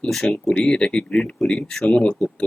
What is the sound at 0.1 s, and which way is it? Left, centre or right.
Speech, centre.